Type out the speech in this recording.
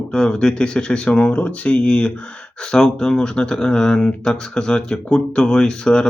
В 2007 році і став, можна так сказати, культовий серед.